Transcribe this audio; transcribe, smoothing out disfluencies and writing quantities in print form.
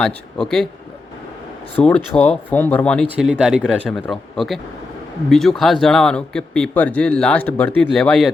5, okay, 16/6 form ભરવાની છેલ્લી તારીખ રહેશે મિત્રો. ઓકે, બીજું ખાસ જણાવવાનું કે પેપર જે લાસ્ટ ભરતી લેવાઈ હતી.